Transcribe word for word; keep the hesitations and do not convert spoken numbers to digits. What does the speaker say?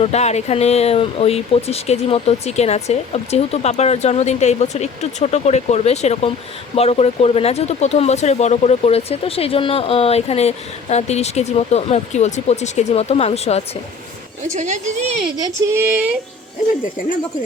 আর এখানে ওই পঁচিশ কেজি মতো চিকেন আছে। যেহেতু পাপার জন্মদিনটা এই বছর একটু ছোট করে করবে, সেরকম বড় করে করবে না, যেহেতু প্রথম বছরে বড় করে করেছে, তো সেই জন্য এখানে তিরিশ কেজি মতো, কি বলছি পঁচিশ কেজি মতো মাংস আছে। সোনা দিদি গেছি। দেখেন না।